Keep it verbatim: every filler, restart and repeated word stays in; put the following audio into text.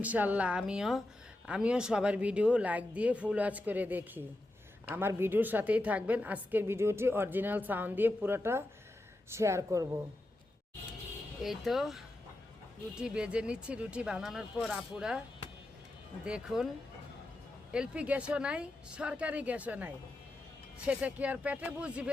ইনশাল্লাহ আমিও আমিও সবার ভিডিও লাইক দিয়ে ফুল ওয়াচ করে দেখি। আমার ভিডিওর সাথেই থাকবেন। আজকের ভিডিওটি অরিজিনাল সাউন্ড দিয়ে পুরোটা শেয়ার করব। এই তো রুটি বেজে নিচ্ছি। রুটি বানানোর পর আপুরা দেখুন, এলপি গ্যাসও নাই, সরকারি গ্যাসও নাই, সেটা কি আর পেটে বুঝবে?